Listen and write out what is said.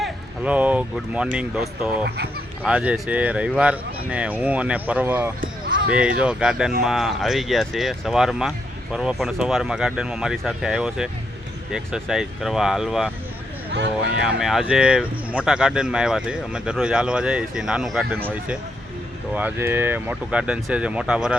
Hello, good morning દોસ્તો. આજે છે રવિવાર અને હું અને પર્વ બે જો ગાર્ડનમાં આવી ગયા છે સવારમાં. પર્વ પણ સવારમાં ગાર્ડનમાં મારી સાથે આવ્યો છે એક્સરસાઇઝ કરવા, હાલવા. તો અહીંયા અમે આજે મોટા ગાર્ડનમાં આવ્યા છે. અમે દરરોજ હાલવા જઈએ છીએ, નાનું ગાર્ડન હોય છે. તો આજે મોટું ગાર્ડન છે, જે મોટા વરા.